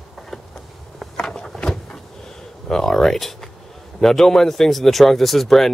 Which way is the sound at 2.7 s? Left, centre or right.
Centre.